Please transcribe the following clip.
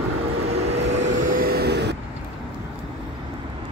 (no speech)